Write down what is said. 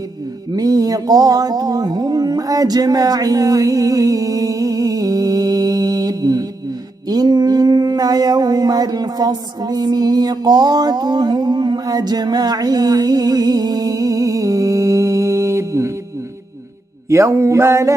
ميقاتهم أجمعين. إن يوم الفصل ميقاتهم أجمعين. يوم.